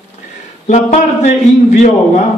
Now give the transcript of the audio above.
La parte in viola